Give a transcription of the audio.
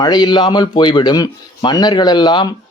மழை இல்லாமல் போய்விடும். மன்னர்களெல்லாம்